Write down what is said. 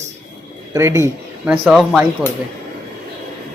Ready, মানে serve my করবে।